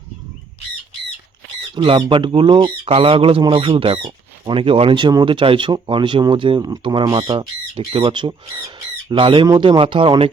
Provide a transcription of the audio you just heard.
তো লাভবার্ডগুলো কালারগুলো তোমরা শুধু দেখো। অনেকে অরেঞ্জের মধ্যে চাইছো, অরেঞ্জের মধ্যে তোমরা মাথা দেখতে পাচ্ছ, লালের মধ্যে মাথা অনেক।